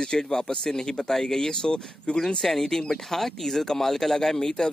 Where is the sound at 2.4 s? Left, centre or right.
Centre.